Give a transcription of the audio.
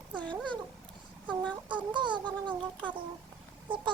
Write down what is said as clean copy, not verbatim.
ഞാനാണ്. എന്നാൽ എന്റെ വേദന നിങ്ങൾക്കറിയോ? ഈ.